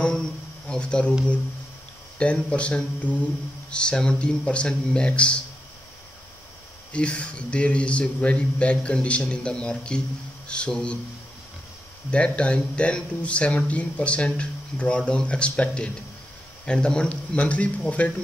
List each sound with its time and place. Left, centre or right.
0.7 s speech: centre
2.1 s speech: centre
6.9 s speech: centre
12.1 s speech: centre